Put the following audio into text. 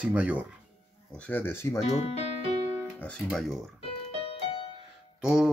Si mayor, o sea, de si mayor a si mayor. Todo.